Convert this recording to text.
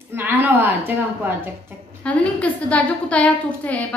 Macaano waa jaganku waa jag jag. Hada nin kasta daajo ku tayaa tuurtay.